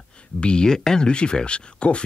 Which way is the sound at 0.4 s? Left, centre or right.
Left.